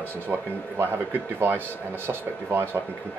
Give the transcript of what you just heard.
So I can, if I have a good device and a suspect device, I can compare.